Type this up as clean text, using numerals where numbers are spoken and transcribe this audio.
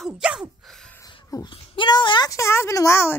Yahoo! You know, it actually has been a while.